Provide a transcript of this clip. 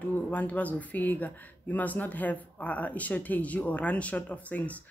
Abantu bazofika. You must not have a shortage or run short of things.